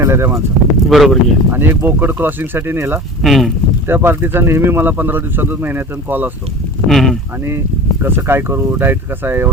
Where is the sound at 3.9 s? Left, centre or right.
Right.